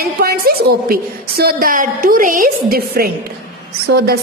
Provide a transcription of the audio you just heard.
End points is OP. So the two rays different. So the